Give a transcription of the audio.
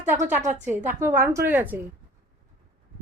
দেখো চাটাচ্ছে, ডাক্তার বারণ করে গেছে।